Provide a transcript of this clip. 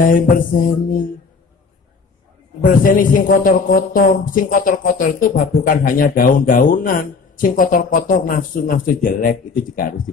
Berseni. Berseni sing kotor-kotor, sing kotor-kotor itu bukan hanya daun-daunan, sing kotor-kotor nafsu-nafsu jelek itu juga harus.